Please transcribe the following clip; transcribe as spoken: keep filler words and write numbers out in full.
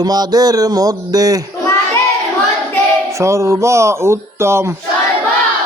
তোমাদের মধ্যে তোমাদের মধ্যে সর্ব উত্তম। সর্ব।